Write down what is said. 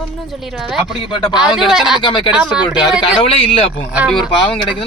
சொல்லிடுவாங்க. அப்படிப்பட்ட பாவம் கிடைச்சா நமக்கு நம்ம கிடைச்சிட்டு போட்டு அது கடவுளே இல்ல. அப்போ அப்படி ஒரு பாவம் கிடைக்குதுன்னா.